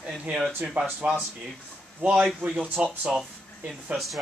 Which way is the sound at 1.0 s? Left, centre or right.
Right.